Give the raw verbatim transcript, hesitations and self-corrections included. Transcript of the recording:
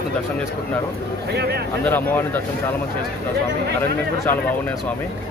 దర్శనం చేసుకుంటున్నారు అందరూ. అమ్మవారిని దర్శనం చాలా మంది చేసుకుంటున్నారు స్వామి. అరేంజ్మెంట్స్ కూడా చాలా బాగున్నాయి స్వామి.